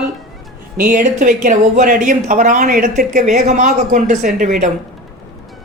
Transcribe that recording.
நீ எடுத்து வைக்கிற ஒவ்வொரு அடியும் தவறான இடத்திற்கு வேகமாக கொண்டு சென்றுவிடும்.